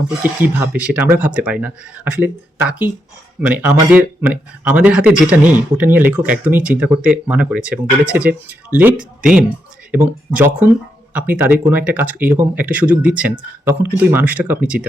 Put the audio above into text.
সম্পর্কে কী ভাববে সেটা আমরা ভাবতে পারি না। আসলে তাকেই মানে আমাদের হাতে যেটা নেই ওটা নিয়ে লেখক একদমই চিন্তা করতে মানা করেছে এবং বলেছে যে let them. এবং যখন আপনি তাদের কোনো একটা কাজ এরকম একটা সুযোগ দিচ্ছেন, তখন কিন্তু ওই মানুষটাকে আপনি চিন্তা।